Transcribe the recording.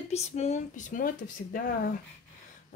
Письмо. Письмо — это всегда.